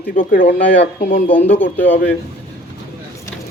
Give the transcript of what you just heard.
কর্তৃপক্ষের অন্যায় আক্রমণ বন্ধ করতে হবে।